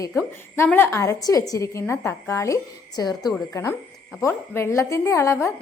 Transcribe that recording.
നമ്മൾ അരച്ച് വെച്ചിരിക്കുന്ന തക്കാളി ചേർത്ത് കൊടുക്കണം. അപ്പോൾ വെള്ളത്തിന്റെ അളവ്